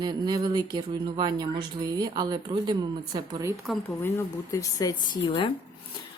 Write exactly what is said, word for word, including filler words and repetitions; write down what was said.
Невеликі руйнування можливі, але пройдемо ми це по рибкам, повинно бути все ціле.